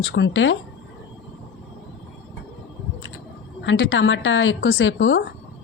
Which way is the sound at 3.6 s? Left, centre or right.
Left.